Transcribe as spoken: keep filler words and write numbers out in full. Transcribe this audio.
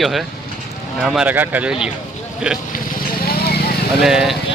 હે અને અમારા કાકા જોઈ લ્યો. અને.